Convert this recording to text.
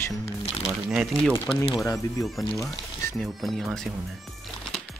निकलवा सकते हैं। I think ये ओपन नहीं हो रहा, अभी भी ओपन नहीं हुआ, इसने ओपन यहाँ से होना है।